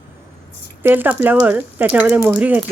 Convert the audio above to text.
तेल तापल्यावर त्याच्यामध्ये मोहरी घातली.